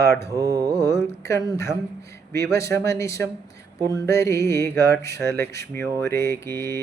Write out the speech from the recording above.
ഗാഢോത്കണ്ഠം വിവശമനിശം പുണ്ടരീകാക്ഷലക്ഷ്മ്യോരേകീ.